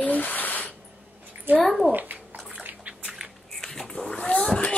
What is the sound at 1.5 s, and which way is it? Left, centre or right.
Speech, right.